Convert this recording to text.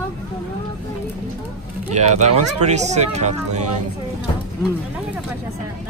Yeah, that one's pretty sick, Kathleen.